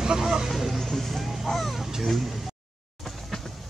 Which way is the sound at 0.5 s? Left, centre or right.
Centre.